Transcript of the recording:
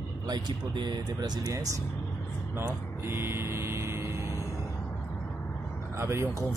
La equipo de Brasiliense, ¿no? Y habría un.